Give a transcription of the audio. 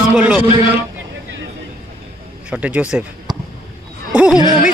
করলো শটে জোসেফ। ও।